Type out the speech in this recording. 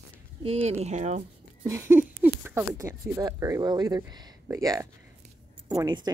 Anyhow, you probably can't see that very well either. But yeah, when he's standing.